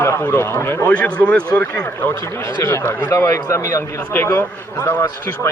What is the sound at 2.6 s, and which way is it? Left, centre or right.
Speech, left.